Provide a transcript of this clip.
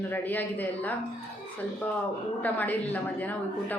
ರೆಡಿಯಾಗಿದೆ ಎಲ್ಲ. ಸ್ವಲ್ಪ ಊಟ ಮಾಡಿರಲಿಲ್ಲ ಮಧ್ಯಾಹ್ನ, ಊಟ.